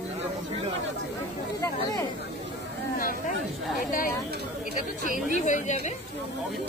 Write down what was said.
এটা তো চেঞ্জই হয়ে যাবে।